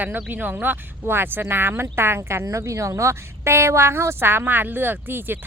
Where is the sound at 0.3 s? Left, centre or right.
Right.